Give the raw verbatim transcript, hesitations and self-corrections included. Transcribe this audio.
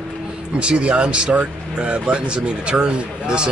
You can see the on-start uh, buttons. I mean, to turn this